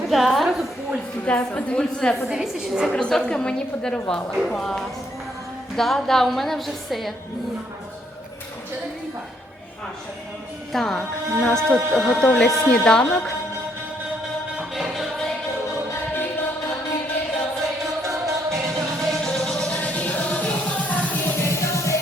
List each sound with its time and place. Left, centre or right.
0.1 s a woman's voice: centre
1.2 s a woman's voice: left
2.3 s a woman's voice: centre
2.9 s a woman's voice: centre
10.7 s a woman's voice: centre
14.8 s music: centre
18.0 s music: right
19.1 s music: centre
19.7 s music: left
21.3 s music: left